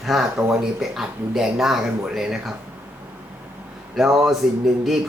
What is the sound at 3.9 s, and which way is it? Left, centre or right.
Speech, centre.